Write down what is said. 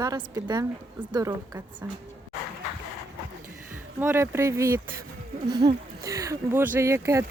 Зараз підемо здоровкатися. Море, привіт! Боже, яке